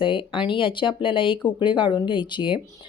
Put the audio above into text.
आणि याची आपल्याला एक उकळी काढून घ्यायची आहे.